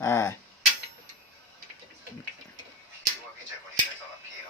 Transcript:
รู้ว่าพี่เจอคนที่ใช่สำหรับพี่แล้ว